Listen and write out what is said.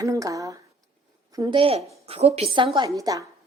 아는가. 근데 그거 비싼 거 아니다.